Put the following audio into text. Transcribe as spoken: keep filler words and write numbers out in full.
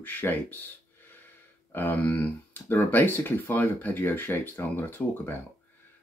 Shapes. Um, there are basically five arpeggio shapes that I'm going to talk about.